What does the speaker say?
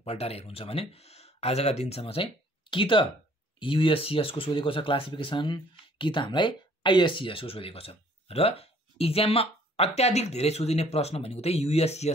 पल्टाएर हेर्नुहुन्छ भने आजका दिनसम्म चाहिँ कि त युएससिएसको सोधेको छ क्लासिफिकेसन, कि त हामीलाई आइएससिएसको सोधेको छ। र इक्जाममा अत्याधिक धेरै सोधिने प्रश्न भनेको चाहिँ युएससिएस।